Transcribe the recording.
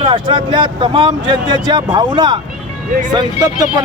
राष्ट्रातल्या तमाम जनतेच्या भावना संतप्तपणे.